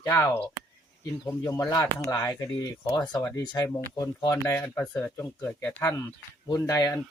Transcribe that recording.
เจ้า อินพรหมยมราชทั้งหลายก็ดี ขอสวัสดีชัยมงคลพรใดอันประเสริฐจงเกิดแก่ท่าน บุญใดอัน